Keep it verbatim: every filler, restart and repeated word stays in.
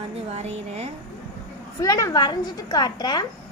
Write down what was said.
வந்து வரைகிறேன். ஃபுல்லாக நான் வரைஞ்சிட்டு காட்டுறேன்.